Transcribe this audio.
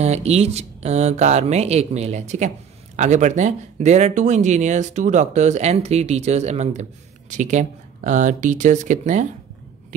Each car में एक mail है, ठीक है। आगे बढ़ते हैं। There are 2 engineers, 2 doctors and 3 teachers among them, ठीक है। टीचर्स कितने हैं?